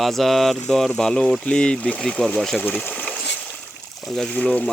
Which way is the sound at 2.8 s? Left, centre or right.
Left.